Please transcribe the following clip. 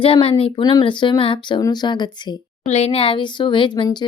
મજામાં નહીં? પૂનમ રસોઈમાં આપ સૌનું સ્વાગત છે. હું લઈને આવીશું વેજ મંચુરિયન.